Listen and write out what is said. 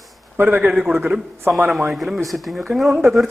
മരുന്നൊക്കെ എഴുതി കൊടുക്കലും സമ്മാനം വാങ്ങിക്കലും വിസിറ്റിംഗ് ഒക്കെ ഇങ്ങനെ ഉണ്ട്.